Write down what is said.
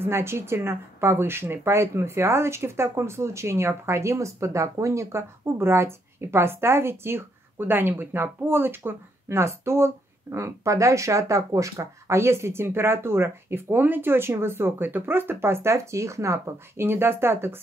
значительно повышенной. Поэтому фиалочки в таком случае необходимо с подоконника убрать и поставить их куда-нибудь на полочку, на стол, подальше от окошка. А если температура и в комнате очень высокая, то просто поставьте их на пол. И недостаток